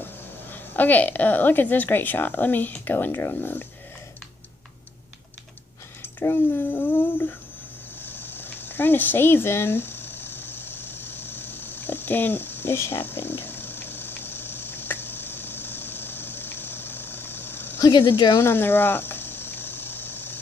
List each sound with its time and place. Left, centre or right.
0.0 s a woman's voice: left
6.1 s speech: left
8.0 s a sound: left
17.7 s speech: left
18.3 s cricket: left